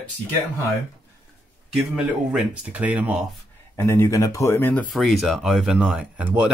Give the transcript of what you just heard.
So you get them home, give them a little rinse to clean them off, and then you're going to put them in the freezer overnight. And what